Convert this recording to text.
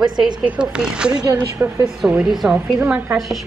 Vocês, o que que eu fiz pro Dia dos Professores, ó. Fiz uma caixa.